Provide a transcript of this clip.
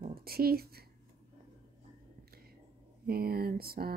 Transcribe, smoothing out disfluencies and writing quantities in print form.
Little teeth and some.